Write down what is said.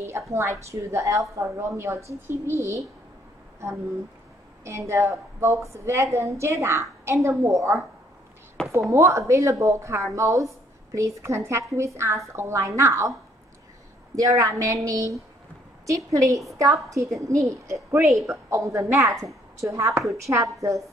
Applied to the Alfa Romeo GTV and the Volkswagen Jetta and more. For more available car molds, please contact with us online now. There are many deeply sculpted grip on the mat to help to trap the